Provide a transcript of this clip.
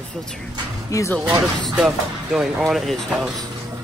Filter. He has a lot of stuff going on at his house.